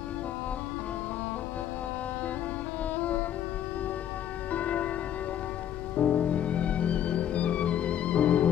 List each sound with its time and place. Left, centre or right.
3.0 s music: left
4.5 s music: left
5.9 s music: left